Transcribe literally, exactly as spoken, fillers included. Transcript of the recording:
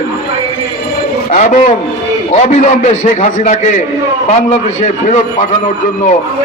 এবং অবিলম্বে শেখ হাসিনাকে বাংলাদেশে ফেরত পাঠানোর জন্য।